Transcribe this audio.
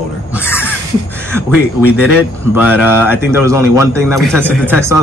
We did it, but I think there was only one thing that we tested the TechSaw.